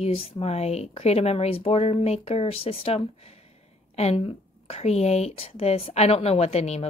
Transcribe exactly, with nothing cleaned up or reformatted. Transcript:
Use my Creative Memories border maker system and create this. I don't know what the name of